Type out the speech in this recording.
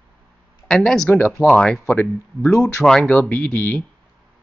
And that's going to apply for the blue triangle BD.